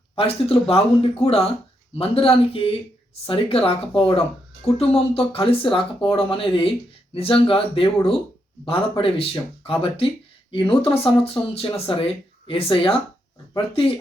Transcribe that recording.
పరిస్థితులు బాగుండి కూడా మందిరానికి సరిగ్గా రాకపోవడం, కుటుంబంతో కలిసి రాకపోవడం అనేది నిజంగా దేవుడు బాధపడే విషయం. కాబట్టి ఈ నూతన సంవత్సరం నుంచైనా సరే యేసయ్య ప్రతి